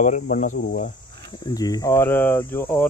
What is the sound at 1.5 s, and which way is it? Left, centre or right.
Speech, centre.